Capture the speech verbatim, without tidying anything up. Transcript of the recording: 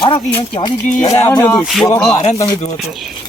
હારો કે યાર કહેવા દેજો. અરે, આપણે ડોશી એવા મારે ને તમે જુઓ તો.